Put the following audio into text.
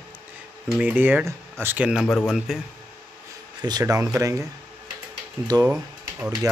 MIDI add scale number 1 पे, फिर से डाउन करेंगे 2 और 11।